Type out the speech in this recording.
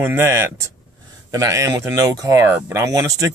that than I am with the no carb. But I'm going to stick